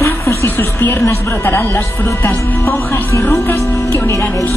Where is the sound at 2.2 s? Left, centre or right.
Left.